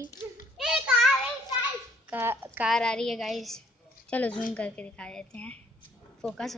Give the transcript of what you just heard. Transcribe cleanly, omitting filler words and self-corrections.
Car आ रही है guys, चलो जूम करके दिखा देते हैं। फोकस।